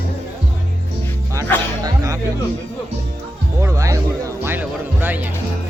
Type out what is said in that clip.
பாட்டெல்லாம் போட்டால் காப்பி போடு, வாயில போடுங்க, வாயில போடுங்க, விடாதீங்க.